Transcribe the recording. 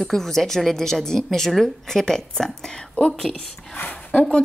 Ce que vous êtes, je l'ai déjà dit, mais je le répète. Ok, on continue.